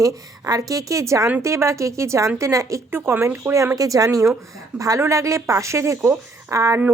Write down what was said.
আর কে কে জানতে বা কে কে জানতে না একটু কমেন্ট করে আমাকে জানিও। ভালো লাগলে পাশে থেকো। আর।